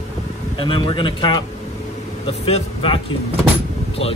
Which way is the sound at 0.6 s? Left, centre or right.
Centre.